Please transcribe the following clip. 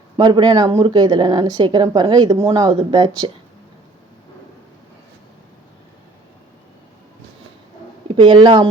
மறுபடியும் நான் முறுக்கு இதில் நான் சேர்க்குறேன் பாருங்கள். இது மூணாவது பேட்ச். இப்போ எல்லா